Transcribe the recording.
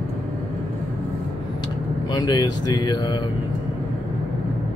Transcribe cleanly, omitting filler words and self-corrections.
Monday is the